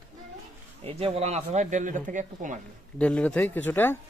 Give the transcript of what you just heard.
এই যে বলান আছে ভাই, 1.5 লিটার থেকে একটু কম আসবে। 1.5 লিটার থেকে কিছুটা।